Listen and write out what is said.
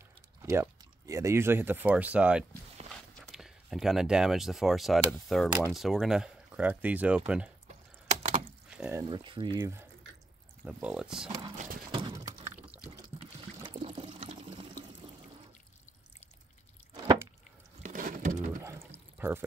Yep. Yeah, they usually hit the far side and kind of damage the far side of the third one. So we're going to crack these open and retrieve the bullets. Ooh, perfect.